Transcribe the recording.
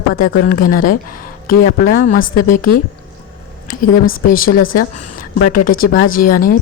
चपात्या करून घेणार आहे की आपला मस्तपैकी एकदम स्पेशल असं बटाट्याची भाजी आणि.